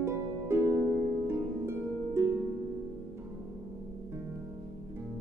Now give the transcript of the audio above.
(no speech)